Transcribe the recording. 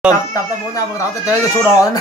Tập tao bố nhà vừa tao tới cái số đỏ.